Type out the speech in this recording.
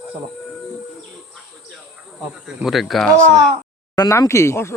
ওরে গাছ রে। আপনার নাম কি?